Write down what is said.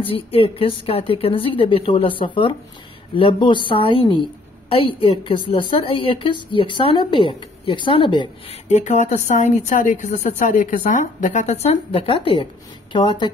X کاتێک کە نزیک دەبێتەوە لە سفر لە بۆ sine ی a x لەسەر a x یەکسانە بە یەک، یەکسانە بە یەک. ئێ کەواتە sine ی 4 x لەسەر 4 x ها دەکاتە چەند؟ دەکاتە یەک. کەواتە.